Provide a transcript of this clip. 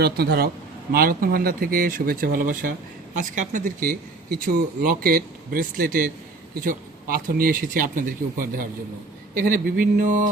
রত্নধারক মা রত্ন ভান্ডার থেকে শুভেচ্ছা ভালোবাসা। আজকে আপনাদেরকে কিছু লকেট ব্রেসলেটের কিছু পাথর নিয়ে এসেছি আপনাদেরকে উপহার দেওয়ার জন্য। এখানে বিভিন্ন